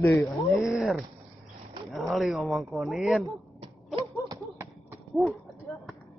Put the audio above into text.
Deh, anjir. Kali ngomong konin.